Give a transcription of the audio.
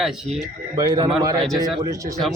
છીએ. બૈરાને માર્યા છે પોલીસ સ્ટેશન.